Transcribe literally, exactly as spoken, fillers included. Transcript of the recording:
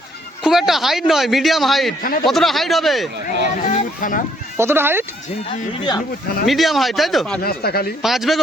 খুব একটা হাইট নয়, মিডিয়াম হাইট। কতটা হাইট হবে? কতটা height? Medium height, তাই তো? পাঁচ বেগ।